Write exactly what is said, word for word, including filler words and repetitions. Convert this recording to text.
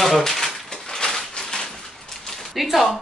No i co?